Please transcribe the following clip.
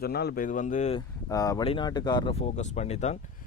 சொன்னால் இப்போ இது வந்து வெளிநாட்டுக்காரரை ஃபோக்கஸ் பண்ணி தான்.